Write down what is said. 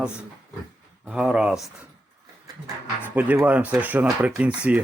Нас гаразд. Сподіваємося, що наприкінці.